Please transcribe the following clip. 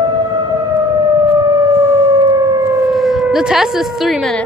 The test is 3 minutes.